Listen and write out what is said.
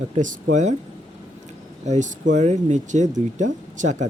একটা স্কোয়ার, এই স্কোয়ারের নিচে দুইটা চাকা।